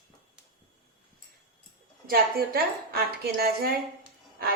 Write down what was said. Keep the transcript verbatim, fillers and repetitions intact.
যাতে ওটা আটকে না যায়। আর।